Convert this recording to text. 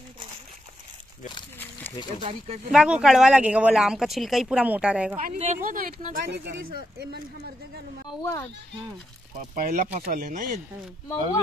बाबू कड़वा लगेगा वो, आम का छिलका ही पूरा मोटा रहेगा। देखो तो इतना महुआ। पहला फसल है ना ये। महुआ।